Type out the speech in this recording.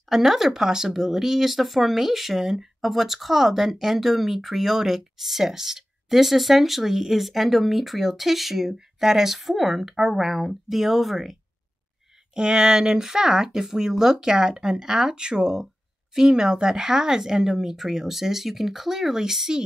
Another possibility is the formation of what's called an endometriotic cyst. This essentially is endometrial tissue that has formed around the ovary. And in fact, if we look at an actual female that has endometriosis, you can clearly see